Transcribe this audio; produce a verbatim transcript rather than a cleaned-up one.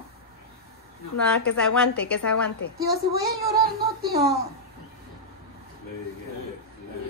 No, que se aguante, que se aguante. Tío, si voy a llorar, no, tío. Le dije, le